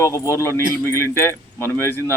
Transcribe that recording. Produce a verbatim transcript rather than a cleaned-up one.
ఒక బోర్లో నీళ్లు మిగిలింటే మనం వేసిన.